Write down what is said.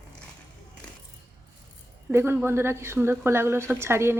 দেখুন বন্ধুরা, কি সুন্দর খোলাগুলো সব ছাড়িয়ে।